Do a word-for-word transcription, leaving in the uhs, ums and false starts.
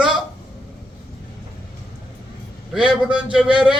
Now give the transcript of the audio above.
రేపు నుంచి వేరే.